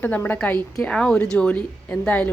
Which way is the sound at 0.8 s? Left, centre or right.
Centre.